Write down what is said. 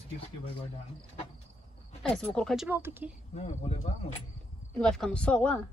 Isso que vai guardar, né? É, eu vou colocar de volta aqui. Não, eu vou levar, amor. Não vai ficar no sol lá?